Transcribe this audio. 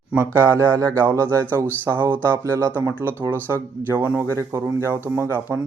मग काय, आल्या आल्या गावला जायचा उत्साह होता आपल्याला, तर म्हटलं थोडंसं जेवण वगैरे करून घ्यावं. तर मग आपण.